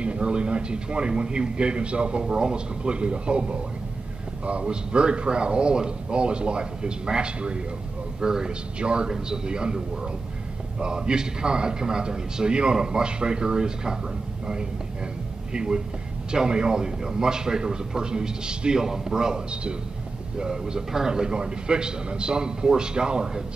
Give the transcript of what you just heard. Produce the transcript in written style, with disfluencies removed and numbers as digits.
And early 1920, when he gave himself over almost completely to hoboing. Was very proud all his life of his mastery of various jargons of the underworld. Used to come, I'd come out there and he'd say, "You know what a mushfaker is, Cochran?" I mean, and he would tell me a mushfaker was a person who used to steal umbrellas was apparently going to fix them. And some poor scholar had